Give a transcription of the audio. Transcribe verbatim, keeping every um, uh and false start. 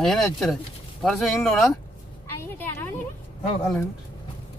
එහෙනම් එච්චරයි. පරිස්සමෙන් ඉන්න ඕන. අයියට යනවනේ නේ. ඔව් අල්ලන්න.